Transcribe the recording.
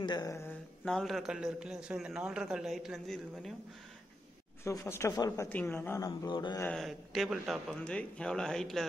இந்த 4.5 கல் இருக்குல்ல, ஸோ இந்த 4.5 கல் ஹைட்லேருந்து இது வரையும். So first of all பார்த்தீங்கன்னா நம்மளோட டேபிள் டாப் வந்து எவ்வளோ ஹைட்டில்.